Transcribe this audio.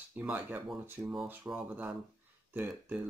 You might get one or two morphs rather than the